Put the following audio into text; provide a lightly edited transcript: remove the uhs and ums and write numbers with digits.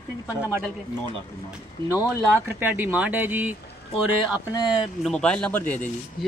15 model के? 9 lakh demand. 9 lakh रुपया demand है जी। और अपने मोबाइल नंबर दे दें जी।